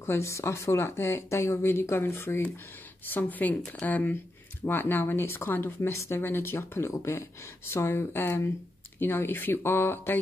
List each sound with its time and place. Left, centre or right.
0.0 s speech: left
3.1 s speech: left